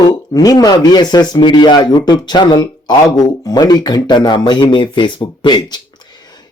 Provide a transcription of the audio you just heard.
ನಿಮ್ಮ VSS media YouTube channel ಹಾಗೂ ಮಣಿಕಂಠನ ಮಹಿಮೆ ಫೇಸ್ಬುಕ್ ಪೇಜ್.